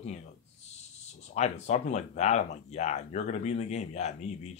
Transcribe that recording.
So Ivan, something like that. I'm like, yeah, you're gonna be in the game. Yeah, me, VG.